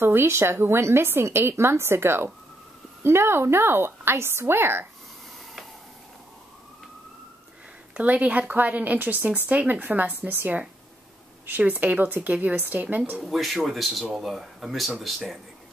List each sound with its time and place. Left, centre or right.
0.0 s a woman's voice: right
7.9 s speech: right
13.2 s speech: centre